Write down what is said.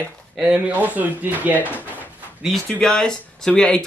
And then we also did get these two guys. So we got a